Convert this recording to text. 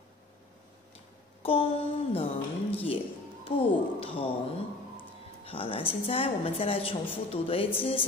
功能也不同。好，那现在我们再来重复读多一次。